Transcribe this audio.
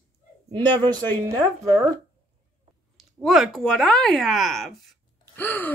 Never say never. Look what I have.